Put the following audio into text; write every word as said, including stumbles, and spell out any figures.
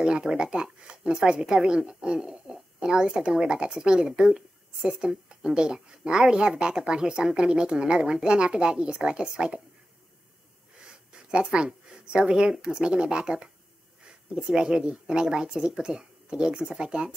You don't have to worry about that. And as far as recovery and, and, and all this stuff, don't worry about that. So it's mainly the boot, system, and data. Now I already have a backup on here, so I'm gonna be making another one. Then after that, you just go like this, swipe it. So that's fine. So over here, it's making me a backup. You can see right here the, the megabytes is equal to, to gigs and stuff like that.